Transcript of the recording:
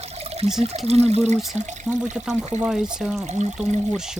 Звідки вони беруться? Мабуть, отам ховаються у тому горщику.